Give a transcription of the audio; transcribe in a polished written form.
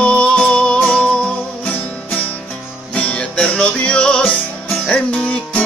Mi eterno Dios en mi